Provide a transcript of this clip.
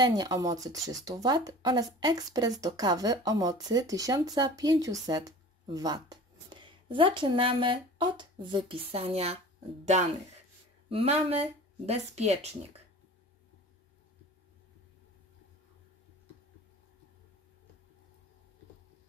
O mocy 300 W oraz ekspres do kawy o mocy 1500 W. Zaczynamy od wypisania danych. Mamy bezpiecznik.